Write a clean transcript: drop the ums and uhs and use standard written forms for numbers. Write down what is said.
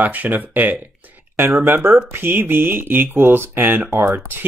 Of A. And remember, PV equals nRT.